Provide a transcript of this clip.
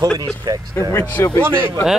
Pulling his checks down. We shall begin.